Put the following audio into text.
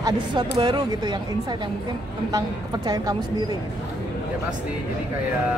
Ada sesuatu baru gitu yang insight yang mungkin tentang kepercayaan kamu sendiri. Ya pasti, jadi kayak.